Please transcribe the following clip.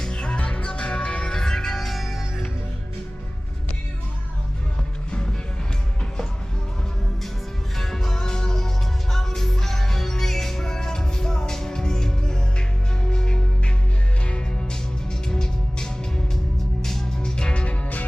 Heart goes again. You have broken my heart. Oh, I'm falling deeper, I'm falling deeper.